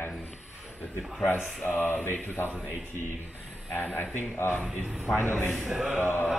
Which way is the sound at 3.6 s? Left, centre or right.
Left.